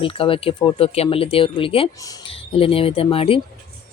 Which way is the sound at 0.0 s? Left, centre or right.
Left.